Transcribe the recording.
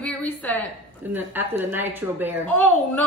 Beard reset. And then after the nitro bear. Oh no.